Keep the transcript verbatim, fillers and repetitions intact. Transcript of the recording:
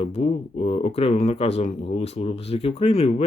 Був е, окремим наказом Голови Служби безпеки України.